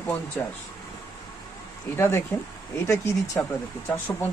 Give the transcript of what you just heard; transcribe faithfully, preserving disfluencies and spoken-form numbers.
পঞ্চাশ। এটা দেখেন, এটা কি দিচ্ছে আপনাদেরকে চারশো পঞ্চাশ।